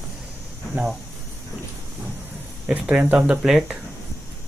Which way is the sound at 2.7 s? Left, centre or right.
Centre.